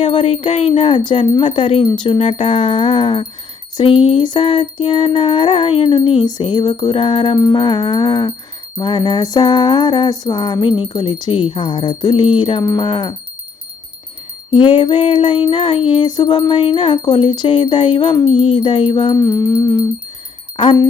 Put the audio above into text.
ఎవరికైనా జన్మ తరించునట. శ్రీ సత్యనారాయణుని సేవకురారమ్మా, మనసారా స్వామిని కొలిచి హారతులీరమ్మా. ఏ వేళైనా ఏ శుభమైనా కొలిచే దైవం ఈ దైవం. అన్న.